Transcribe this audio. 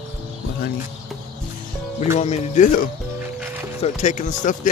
What, honey? What do you want me to do? Start taking the stuff down?